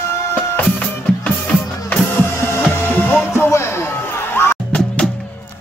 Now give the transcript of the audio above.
3 points away.